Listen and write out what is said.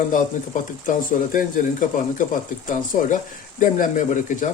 Altını kapattıktan sonra, tencerenin kapağını kapattıktan sonra demlenmeye bırakacağım.